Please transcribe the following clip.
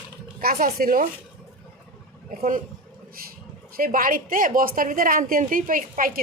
কাঁচা ছিল, এখন সেই বাড়িতে বস্তার ভিতরে আনতে আনতেই পাইকে।